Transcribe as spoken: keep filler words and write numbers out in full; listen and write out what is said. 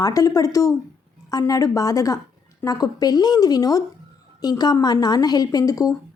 మాటలు పడుతూ అన్నాడు బాధగా. నాకు పెళ్ళైంది వినోద్, ఇంకా మా నాన్న హెల్ప్ ఎందుకు?